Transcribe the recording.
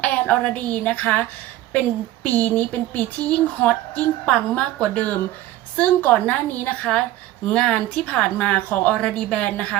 แอนอรดีนะคะ เป็นปีนี้เป็นปีที่ยิ่งฮอตยิ่งปังมากกว่าเดิม ซึ่งก่อนหน้านี้นะคะ งานที่ผ่านมาของอรดีแบนด์นะคะ